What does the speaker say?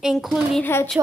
Including Hedgehog.